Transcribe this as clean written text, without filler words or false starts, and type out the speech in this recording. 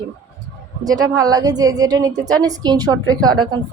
যেটা ভালো লাগে, যে যেটা নিতে চান স্ক্রিনশট রেখে অর্ডার কনফার্ম।